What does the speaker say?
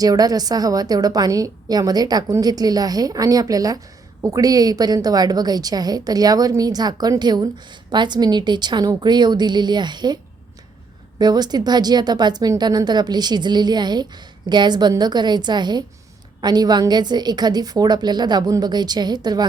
जेवढा रस्सा हवा तेवढं पाणी यामध्ये टाकून घेतलेलं आहे आणि आपल्याला उकळी येईपर्यंत वाट बघायची आहे. तर यावर मी झाकण ठेवून 5 मिनिटे छान उकळी येऊ दिलेली आहे. व्यवस्थित भाजी आता 5 मिनिटांनंतर आपली शिजलेली आहे. गॅस बंद करायचा आहे आणि वांग्याचे एखादी फोड आपल्याला दाबून बघायची आहे. तर.